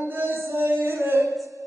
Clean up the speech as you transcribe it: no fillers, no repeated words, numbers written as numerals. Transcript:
De seyret.